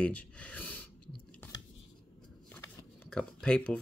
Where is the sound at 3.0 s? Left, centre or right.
Centre.